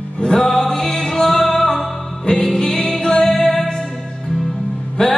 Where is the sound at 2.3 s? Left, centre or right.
Left; by 3.7 s centre.